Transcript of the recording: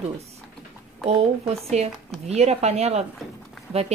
Doce. Ou você vira a panela, vai.